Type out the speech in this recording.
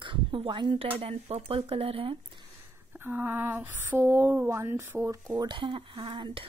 Wine red and purple colour है। 414 code है and.